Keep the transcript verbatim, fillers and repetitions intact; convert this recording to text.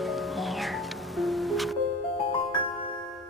Yeah.